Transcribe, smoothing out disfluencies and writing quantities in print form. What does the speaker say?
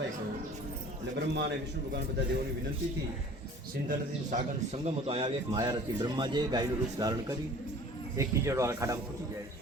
એટલે બ્રહ્મા અને વિષ્ણુ ભગવાન બધા દેવોની વિનંતીથી સિંધુ નદી સાગર સંગમ હતો. અહીંયા આવી એક માયા હતી. બ્રહ્માજીએ ગાયનું રૂપ ધારણ કરી એક કીચડવાળા ખાડામાં ખૂટી જાય.